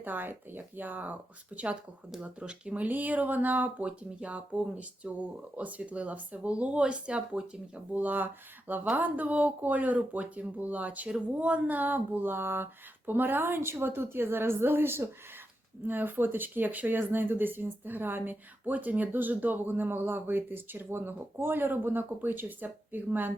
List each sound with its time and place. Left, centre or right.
0.0 s speech: right; by 7.6 s centre
7.9 s speech: right